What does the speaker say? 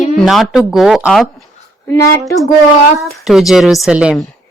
Not to go up Not to go up to Jerusalem.